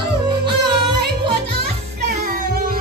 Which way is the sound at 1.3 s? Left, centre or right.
Right.